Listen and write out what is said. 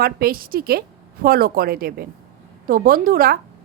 পেজটিকে ফলো করে দেবেন। তো বন্ধুরা,